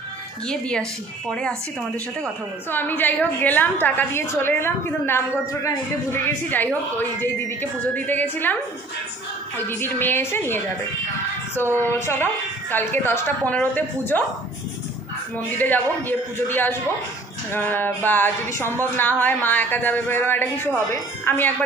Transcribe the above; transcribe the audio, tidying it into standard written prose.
গিয়ে দিয়ে আসি, পরে আসছি তোমাদের সাথে কথা বলবো। তো আমি যাই হোক গেলাম, টাকা দিয়ে চলে এলাম, কিন্তু নামগোত্রটা নিতে ভুলে গেছি। যাই হোক, ওই যেই দিদিকে পুজো দিতে গেছিলাম ওই দিদির মেয়ে এসে নিয়ে যাবে। সো চলো, কালকে 10টা 15-তে পুজো, মন্দিরে যাব, গিয়ে পুজো দিয়ে আসবো। বা যদি সম্ভব না হয় মা একা যাবে বা এরকম একটা কিছু হবে, আমি একবার।